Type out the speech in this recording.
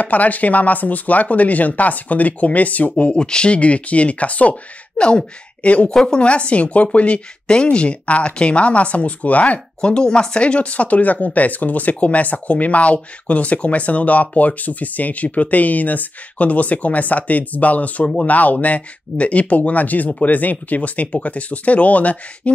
Parar de queimar massa muscular quando ele jantasse, quando ele comesse o tigre que ele caçou? Não. O corpo não é assim. O corpo ele tende a queimar a massa muscular quando uma série de outros fatores acontece. Quando você começa a comer mal, quando você começa a não dar o aporte suficiente de proteínas, quando você começa a ter desbalanço hormonal, né? Hipogonadismo, por exemplo, que você tem pouca testosterona, e